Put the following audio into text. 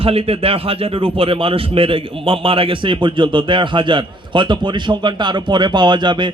খালিতে ১,৫০০-এর উপরে মানুষ মারা গেছে এই পর্যন্ত, ১,৫০০। হয়তো পরিসংখ্যানটা আরো পরে পাওয়া যাবে।